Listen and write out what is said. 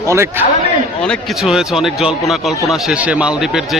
অনেক অনেক কিছু হয়েছে, অনেক জল্পনা কল্পনা শেষে মালদ্বীপের যে